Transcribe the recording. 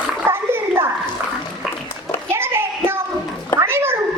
தந்திருந்தார். எனவே நாம் அனைவரும்.